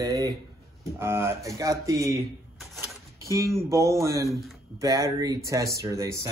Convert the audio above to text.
Today, I got the Kingbolen battery tester. They sent